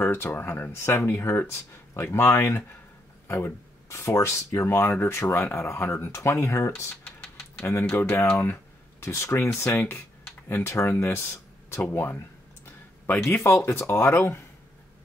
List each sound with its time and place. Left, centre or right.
0.0 s speech: left
3.3 s speech: left
3.9 s speech: left
6.2 s speech: left
7.7 s speech: left
9.0 s speech: left
12.6 s a sound: left
13.7 s speech: left